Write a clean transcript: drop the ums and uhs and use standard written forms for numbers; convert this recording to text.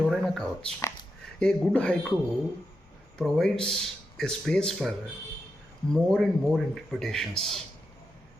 ఎవరైనా కావచ్చు. A good haiku provides a space for more and more interpretations.